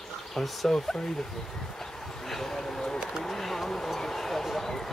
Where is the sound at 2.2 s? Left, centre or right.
Centre.